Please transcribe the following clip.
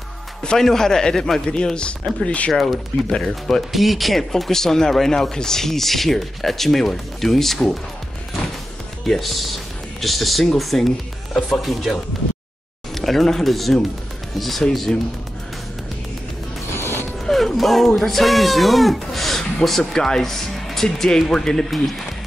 If I knew how to edit my videos, I'm pretty sure I would be better, but he can't focus on that right now because he's here at Chimehuin doing school. Yes, just a single thing, a fucking jelly. I don't know how to zoom. Is this how you zoom? Oh, that's how you zoom? What's up, guys? Today we're gonna be...